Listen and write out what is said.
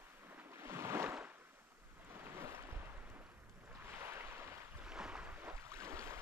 (no speech)